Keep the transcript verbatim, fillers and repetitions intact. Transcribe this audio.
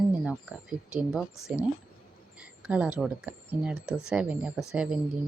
നോക്കാം. ഫിഫ്റ്റീൻ ബോക്സിന് കളർ കൊടുക്കുക. ഇനി അടുത്തത് സെവൻറ്റീൻ. അപ്പോൾ സെവൻറ്റീൻ.